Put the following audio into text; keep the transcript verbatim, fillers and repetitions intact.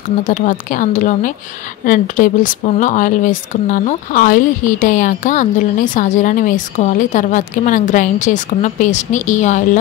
తర్వాతకి అందులోనే రెండు టేబుల్ స్పూన్ల ఆయిల్ వేసుకున్నాను. ఆయిల్ హీట్ అయ్యాక అందులోనే సాజీరాని వేసుకోవాలి. తర్వాతకి మనం గ్రైండ్ చేసుకున్న పేస్ట్ని ఈ ఆయిల్లో.